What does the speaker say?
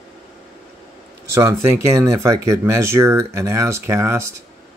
So I'm thinking if I could measure an as cast.